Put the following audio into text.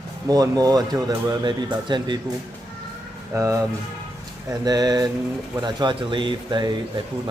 More and more until there were maybe about 10 people. And then when I tried to leave, they pulled my